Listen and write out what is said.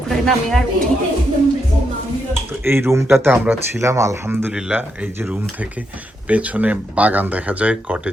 আমি আর উঠি। তো এই রুমটাতে আমরা ছিলাম আলহামদুলিল্লাহ। এই যে রুম থেকে পেছনে বাগান দেখা যায়, কটেজ।